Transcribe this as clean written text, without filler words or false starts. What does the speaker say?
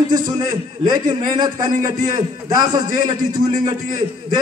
تسنے، لیکن محنت کننگ ٹی ءِ، داخس جیل ٹی تولنگ ٹی ءِ۔